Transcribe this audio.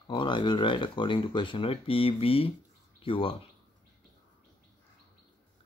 Or I will write according to question, right? PBQR.